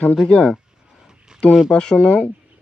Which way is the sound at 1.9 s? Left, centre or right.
Left.